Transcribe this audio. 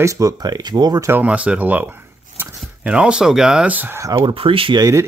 Facebook page. Go over, tell them I said hello. And also, guys, I would appreciate it.